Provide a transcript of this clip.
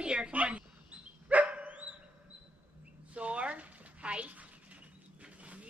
Here, come on. Sore, tight.